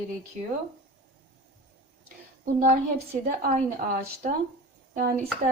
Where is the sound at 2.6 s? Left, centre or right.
Right.